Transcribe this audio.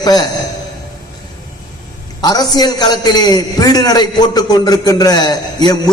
அரசியல் களத்திலே பீடு நடை போட்டுக் கொண்டிருக்கின்ற எம்.